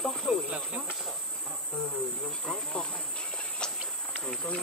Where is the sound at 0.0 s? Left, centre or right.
Centre.